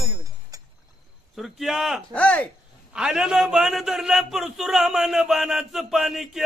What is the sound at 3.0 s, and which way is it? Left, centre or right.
A man's voice, centre.